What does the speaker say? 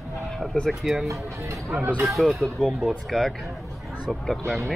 Hát ezek ilyen különböző töltött gombóckák szoktak lenni.